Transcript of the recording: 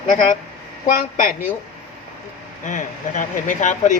นะครับ กว้าง 8 นิ้ว นะครับ เห็นไหมครับพอดี